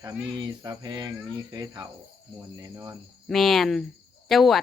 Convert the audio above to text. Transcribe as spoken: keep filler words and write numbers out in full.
ถ้ามีสาวแพงมีเคยเฒ่าม่วนแน่นอน แมนจวด.